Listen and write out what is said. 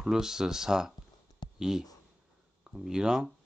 플러스 4, 2. 그럼 2랑.